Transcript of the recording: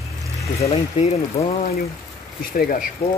Usa ela inteira no banho, esfregar as portas.